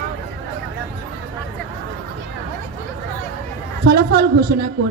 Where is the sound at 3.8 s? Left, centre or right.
Right.